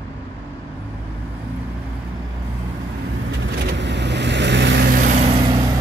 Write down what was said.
(no speech)